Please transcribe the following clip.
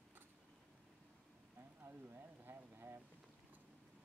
ឪមែនក្រហមក្រហម។